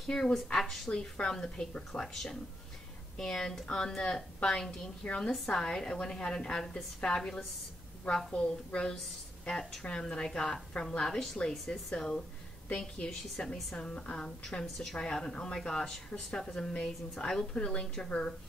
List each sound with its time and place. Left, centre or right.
0.0 s a woman's voice: centre
11.5 s a woman's voice: centre
13.6 s speech: centre
13.8 s a woman's voice: left